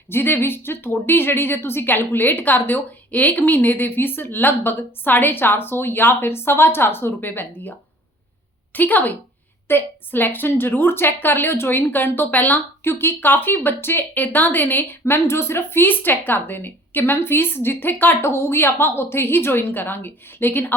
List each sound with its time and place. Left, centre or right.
0.1 s a woman's voice: left
8.7 s a woman's voice: left